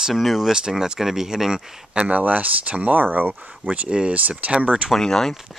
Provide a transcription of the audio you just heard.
Some new listing that's going to be hitting MLS tomorrow, which is September 29th.